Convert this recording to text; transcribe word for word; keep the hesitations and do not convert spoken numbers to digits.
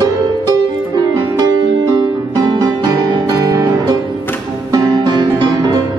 (no speech)